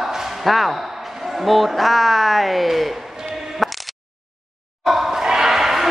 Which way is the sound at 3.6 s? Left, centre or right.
Centre.